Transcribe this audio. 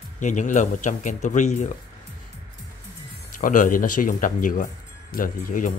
Như những L100 Century có đời thì nó sử dụng trầm nhựa, đời thì sử dụng.